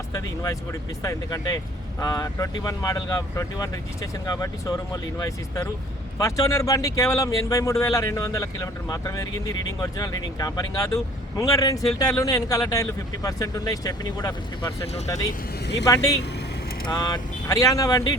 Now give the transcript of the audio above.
వస్తుంది. ఇన్వాయిస్ కూడా ఇప్పిస్తా. ఎందుకంటే 21 మోడల్, 21 రిజిస్ట్రేషన్ కాబట్టి షోరూమ్ వాళ్ళు ఇన్వాయిస్ ఇస్తారు. ఫస్ట్ ఓనర్ బండి, కేవలం 83,200 కిలోమీటర్ మాత్రమే తిరిగింది. Reading original, reading tampering కాదు. ముంగట రెండు సిల్ టైర్లు ఉన్నాయి, వెనకాల టైర్లు 50% ఉన్నాయి. స్టెప్ని కూడా 50% ఉంటుంది. ఈ బండి హర్యానా బండి.